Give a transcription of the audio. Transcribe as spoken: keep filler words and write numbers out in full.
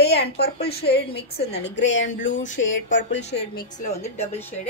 And purple shade mix ఉందండి. Grey and blue shade, purple shade mix లో ఉంది, double shade.